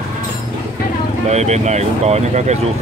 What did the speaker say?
Đây bên này cũng có những các cái du.